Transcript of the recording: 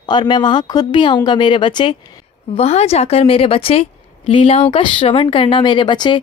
और मैं वहाँ खुद भी आऊँगा मेरे बच्चे। वहाँ जाकर मेरे बच्चे लीलाओं का श्रवण करना मेरे बच्चे।